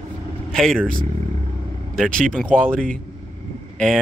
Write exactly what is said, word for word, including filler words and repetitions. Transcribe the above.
Haters. They're cheap in quality.